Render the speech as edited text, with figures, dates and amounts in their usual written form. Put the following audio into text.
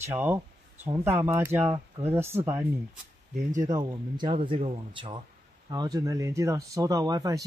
桥从大妈家隔着400米连接到我们家的这个网桥，然后就能连接到收到 WiFi。